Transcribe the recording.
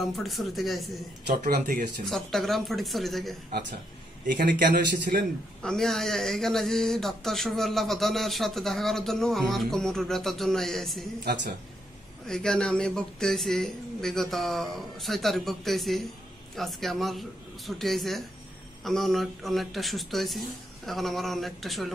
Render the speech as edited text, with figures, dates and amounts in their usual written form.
ফটিকছড়ি থেকে আইছি। চট্টগ্রাম থেকে এসেছেন? চট্টগ্রাম ফটিকছড়ি থেকে। আচ্ছা, এখানে কেন এসেছিলেন? আমি এখানে যে ডাক্তার শফিউল্লাহ প্রধানের সাথে দেখা করার জন্য, আমার কোমরের ব্যথার জন্য এসেছি। আচ্ছা। এখানে আমি ভর্তি হয়েছি, বিগত 6 তারিখ ভর্তি হয়েছি। আজকে আমার ছুটি হয়েছে, আমি অনেকটা সুস্থ হয়েছি। এখন আমার অনেকটা শরীর।